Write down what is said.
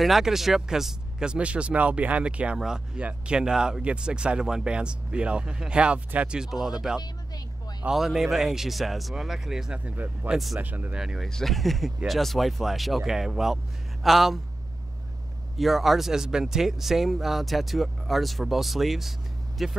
You're not going to strip because Mistress Mel behind the camera gets excited when bands, you know, have tattoos below the belt. All in the name of Ink, she says. Well, luckily there's nothing but white flesh under there anyway. So. Yeah. Just white flesh. Okay, well, your artist has been same tattoo artist for both sleeves? Different.